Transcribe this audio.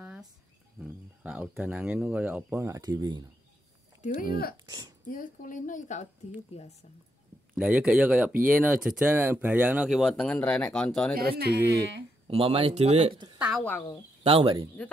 Rak udan angin kaya apa nak dhewe. Dhewe ya kulino ya gak wedi biasa. Lah ya gak ya kaya piye no jajal bayangno kiwa tengen renek kancane terus dhewe. Umpamane dhewe tahu aku. Tahu Mbak Rin? Ya.